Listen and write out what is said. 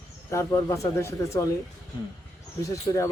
তারপর বাচ্চাদের সাথে চলে। বিশেষ করে।